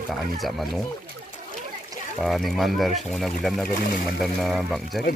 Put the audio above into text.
Ka·ani ja·mano Nengmandar songona Williamnagarni Nengmandarna bang·ja.